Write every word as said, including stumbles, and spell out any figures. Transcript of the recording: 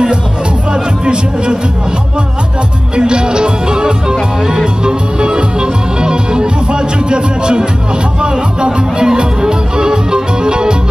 Ufacık bir şehirdir havada dünya. Ufacık tefecik havada dünya.